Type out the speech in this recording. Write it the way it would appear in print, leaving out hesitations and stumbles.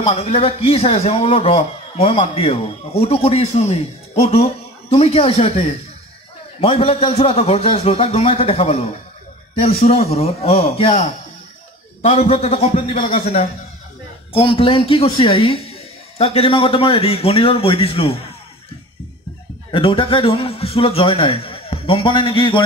মানুহবিলাক বা কি চাই আছে, মই বোলো ৰ, ময়ো মাত দি আহোঁ। কৌতুক কৰি আছো আমি। কৌতুক? তুমি কিয় আহিছা ইয়াতে? মই এইফালে তেলচোৰাহঁতৰ ঘৰত যাই আছিলো, তাক দুমাহ এটা দেখা পালো। তেলচোৰাৰ ঘৰত? অ। কিয়া? তাৰ ওপৰত এটা কমপ্লেইন দিব লগা আছে না। কমপ্লেইন কি কৰিছে আহি? তাক কেইদিনমান আগতে মই হেৰি গণিতৰ বহি দিছিলো, দেউতাকে দেখোন স্কুলত যোৱাই নাই, গম পোৱা নাই নেকি?